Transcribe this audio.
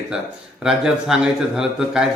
राज्यात सांगायचं झालं तर काय?